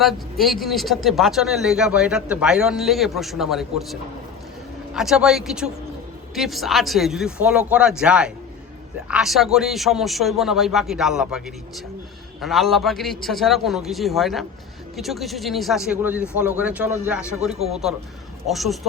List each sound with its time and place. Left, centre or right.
0.0 s speech: centre
4.9 s speech: centre
17.5 s speech: right
18.4 s speech: centre